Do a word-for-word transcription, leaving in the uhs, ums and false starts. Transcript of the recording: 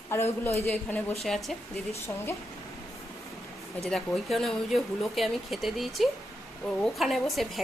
আর ওইগুলো ওই যে এখানে বসে আছে দিদির সঙ্গে। ওই যে দেখো, ওইখানে ওই যে হুলোকে আমি খেতে দিয়েছি, ও ওখানে বসে।